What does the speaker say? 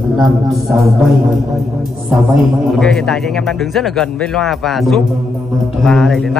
5, 6, 7, 6, 7. Ok, hiện tại thì anh em đang đứng rất là gần với loa và sub và đẩy lên.